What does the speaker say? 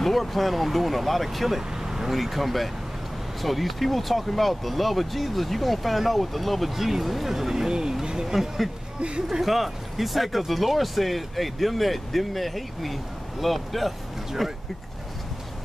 Lord plan on doing a lot of killing when he come back. So these people talking about the love of Jesus, you're gonna find out what the love of Jesus is in a minute. Come. He said, because the Lord said, hey, them that hate me love death. That's right.